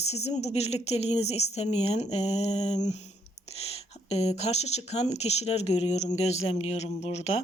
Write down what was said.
Sizin bu birlikteliğinizi istemeyen, karşı çıkan kişiler görüyorum, gözlemliyorum burada.